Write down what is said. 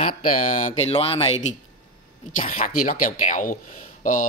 Hát cái loa này thì chả khác gì loa kẹo kẹo.